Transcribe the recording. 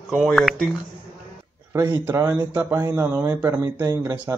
Como yo estoy registrado en esta página, no me permite ingresar.